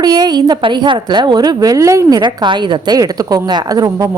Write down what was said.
இந்த பரிகாரத்துல ஒரு வெள்ளை நிற காகிதத்தை எடுத்துக்கோங்க. அது ரொம்ப